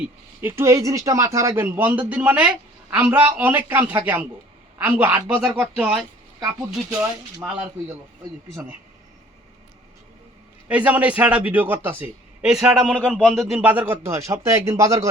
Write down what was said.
একটু এই জিনিসটা মাথায় রাখবেন, বন্ধের দিন মানে আমরা অনেক কাম থাকে, আমগো আমগো হাট বাজার করতে হয়, কাপড় ধুইতে হয়, মাল আর কই গেল ওই যে পিছনে। এই যেমন এই স্যারটা ভিডিও করতেছে, এই স্যারটা মনে করেন বন্ধের দিন বাজার করতে হয়, সপ্তাহে একদিন বাজার করে।